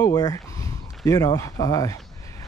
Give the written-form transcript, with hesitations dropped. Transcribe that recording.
Nowhere, you know.